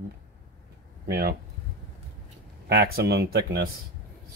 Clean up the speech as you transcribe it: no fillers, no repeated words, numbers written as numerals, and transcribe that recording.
you know, maximum thickness.